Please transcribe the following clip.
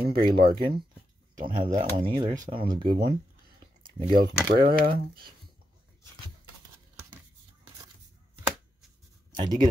Barry Larkin. Don't have that one either, so that one's a good one. Miguel Cabrera. I did get